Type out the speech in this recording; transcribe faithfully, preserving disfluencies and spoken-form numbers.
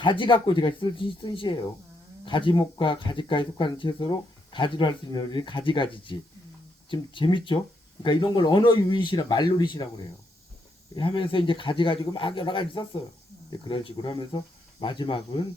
가지 갖고 제가 쓴, 쓴 시예요. 가지목과 가지과에 속하는 채소로 가지로 할 수 있는 요리는 가지가지지. 지금 재밌죠? 그러니까 이런 걸 언어 유희시라 말놀이시라고 그래요. 하면서 이제 가지 가지고 막 여러 가지 썼어요. 그런 식으로 하면서 마지막은.